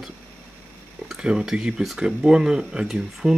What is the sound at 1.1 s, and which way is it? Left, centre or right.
Speech, centre.